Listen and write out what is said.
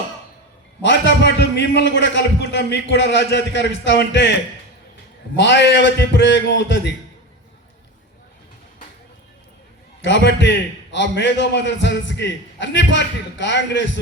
మాతో పాటు మిమ్మల్ని కూడా కలుపుకుంటాం, మీకు కూడా రాజ్యాధికారం ఇస్తామంటే మాయావతి ప్రయోగం అవుతుంది. కాబట్టి ఆ మేధోమథన సదస్సుకి అన్ని పార్టీలు, కాంగ్రెస్,